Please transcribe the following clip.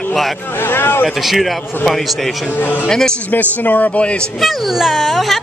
Luck at the Shootout for Funny Station. And this is Miss Sonora Blaze. Hello.